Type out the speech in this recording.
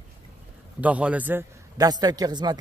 Xudo xolasa, dastlabki xizmat.